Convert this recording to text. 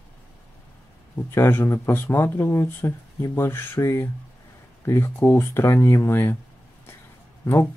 Утяжины просматриваются небольшие, легко устранимые. Но